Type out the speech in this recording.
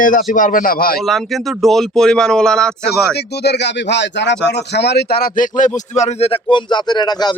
যেতে পারবে না ভাই। ওলান কিন্তু ডোল পরিমাণ ওলান আসছে ভাই। অধিক দুধের গাভী ভাই, যারা বড় খামারি তারা দেখলেই বুঝতে পারবে যে এটা কোন জাতের এটা গাভী।